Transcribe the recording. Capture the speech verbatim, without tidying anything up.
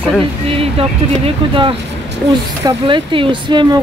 Sad i doktor je rekao da uz tablete i uz sve mogu.